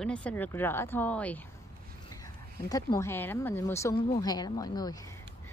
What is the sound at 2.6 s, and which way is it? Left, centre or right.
Speech, centre.